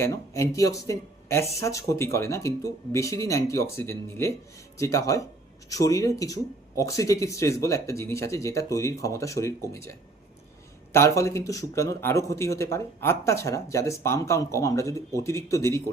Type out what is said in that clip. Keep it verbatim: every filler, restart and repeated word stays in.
কেন? Antioxidant as such ক্ষতি করে না, কিন্তু বেশি দিন অ্যান্টিঅক্সিডেন্ট নিলে যেটা হয়, শরীরের কিছু অক্সিডেটিভ স্ট্রেস বলে একটা জিনিস আছে, যেটা তৈরির ক্ষমতা শরীর কমে যায়। তার ফলে কিন্তু শুক্রাণুর আরও ক্ষতি হতে পারে। আর তাছাড়া যাদের স্পার্ম কাউন্ট কম, আমরা যদি অতিরিক্ত দেরি করি।